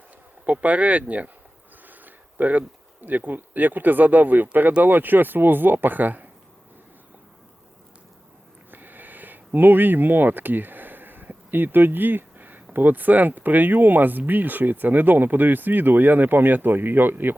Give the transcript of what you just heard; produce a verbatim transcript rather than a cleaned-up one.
Попередня, перед, яку, яку ти задавив, передала часть свого запаха новій матки. І тоді процент прийома збільшується. Недавно подивився відео, я не пам'ятаю, я-